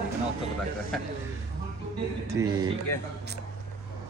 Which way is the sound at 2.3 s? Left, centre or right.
Centre.